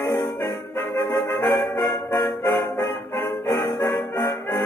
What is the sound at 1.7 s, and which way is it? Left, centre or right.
Music, left.